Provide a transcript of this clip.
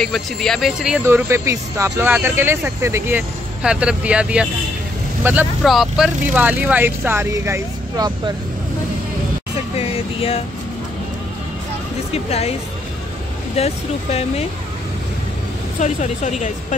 एक बच्ची दिया बेच रही है 2 रुपए पीस, तो आप लोग आकर के ले सकते हैं। देखिए हर तरफ दिया दिया, मतलब प्रॉपर दिवाली वाइब्स आ रही है गाइस, प्रॉपर। देख सकते हैं ये दिया जिसकी प्राइस 10 रुपए में, सॉरी गाइस।